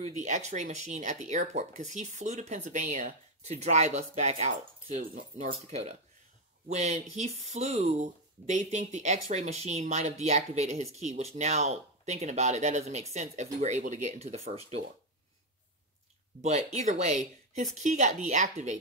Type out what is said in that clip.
The x-ray machine at the airport, because he flew to Pennsylvania to drive us back out to North Dakota. When he flew, they think the x-ray machine might have deactivated his key, which now thinking about it, that doesn't make sense if we were able to get into the first door. But either way, his key got deactivated.